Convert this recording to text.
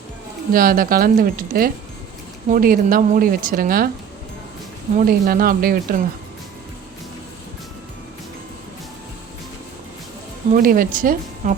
கொஞ்சம் அதை கலந்து விட்டுட்டு மூடி இருந்தால் மூடி வச்சுருங்க, மூடி இல்லைன்னா அப்படியே விட்டுருங்க. மூடி வச்சு.